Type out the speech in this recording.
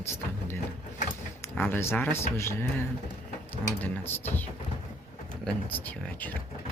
Година. Але зараз вже 11. 11 вечора.